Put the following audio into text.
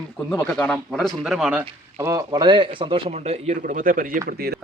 കുന്നുമൊക്കെ കാണാം. വളരെ സുന്ദരമാണ്. അപ്പോൾ വളരെ സന്തോഷമുണ്ട് ഈ ഒരു കുടുംബത്തെ പരിചയപ്പെടുത്തിയത്.